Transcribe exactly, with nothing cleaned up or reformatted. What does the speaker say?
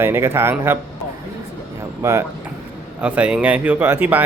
ในกระถางนะครับ นะครับว่า เอาใส่ยังไงพี่โอ๊ตก็อธิบาย